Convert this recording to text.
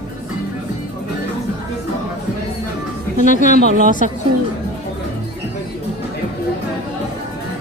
พนักงานบอกรอสักครู่